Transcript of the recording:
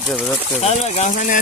হবে।